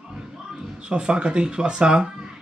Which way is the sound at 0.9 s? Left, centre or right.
Right.